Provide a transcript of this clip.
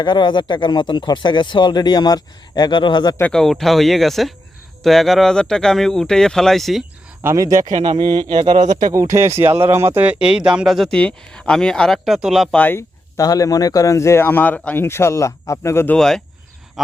11,000 টাকার মতন খরচা গেছে। অলরেডি আমার 11,000 টাকা উঠা হয়ে গেছে। তো 11,000 টাকা আমি উঠেই ফেলাইছি। আমি দেখেন আমি 11,000 টাকা উঠে এসেছি। আল্লাহর রহমতে এই দামটা যদি আমি আর একটা তোলা পাই তাহলে মনে করেন যে আমার ইনশাল্লাহ আপনাকে দোয়ায়।